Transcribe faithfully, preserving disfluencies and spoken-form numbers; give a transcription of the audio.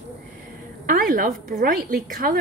I love brightly coloured.